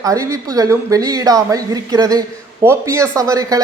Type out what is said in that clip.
அறிவிப்புகளும் வெளியிடாமல் இருக்கிறது. ஓபிஎஸ் அவர்களை.